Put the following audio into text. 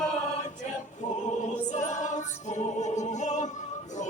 Браття козацького.